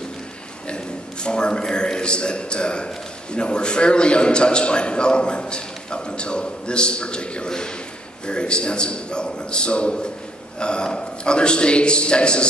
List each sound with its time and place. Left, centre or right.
1.2 s a man's voice: left